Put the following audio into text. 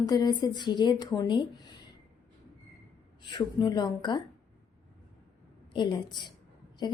মধ্যে রয়েছে জিরে, ধনে, শুকনো লঙ্কা, এলাচ। এটাকে।